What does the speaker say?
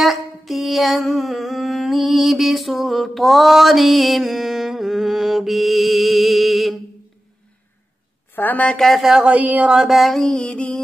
يأتيني بسلطان مبين. فمكث غير بعيد.